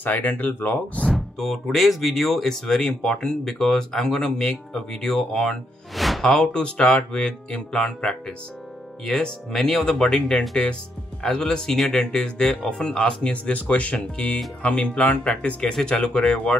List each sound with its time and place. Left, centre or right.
0.0 s speech: left
1.1 s speech: centre
5.9 s music: centre
6.2 s speech: centre
15.6 s speech: centre